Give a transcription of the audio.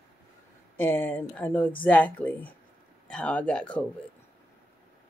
And I know exactly how I got COVID.